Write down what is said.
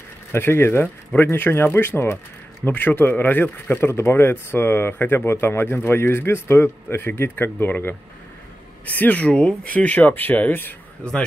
Офигеть, да? Вроде ничего необычного, но почему-то розетка, в которой добавляется хотя бы там 1-2 USB, стоит офигеть как дорого. Сижу, все еще общаюсь. Знаю,